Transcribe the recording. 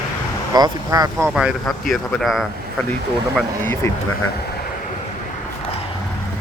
ล้อ15ท่อใบนะครับ เกียร์ธรรมดา คันนี้ตัวน้ำมัน E20 นะฮะ